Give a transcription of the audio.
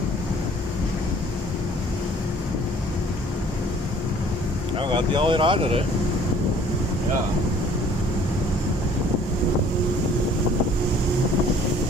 Nou gaat hij alweer harder, hè? Ja.